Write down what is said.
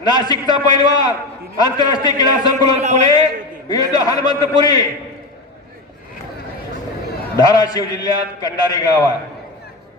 नाशिकचा पैलवान, आंतरराष्ट्रीय क्रीडा संकुलन पुणे विरुद्ध हनुमंतपुरी. धाराशिव जिल्ह्यात कंडारी गाव आहे.